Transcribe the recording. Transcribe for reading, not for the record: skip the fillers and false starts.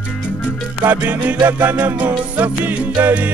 Kabini lekane muso k'i teri.